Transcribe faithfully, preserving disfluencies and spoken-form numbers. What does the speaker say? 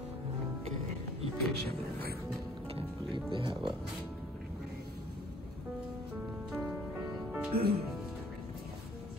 Okay, be patient. Can't believe they have a.